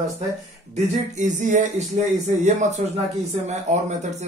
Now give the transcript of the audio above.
है। Digit easy है, इसलिए इसे ये मत सोचना कि इसे मैं और मेथड से।